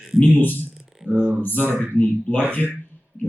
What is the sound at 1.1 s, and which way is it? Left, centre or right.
Speech, left.